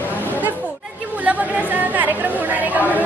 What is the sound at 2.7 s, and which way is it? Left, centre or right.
Speech, right.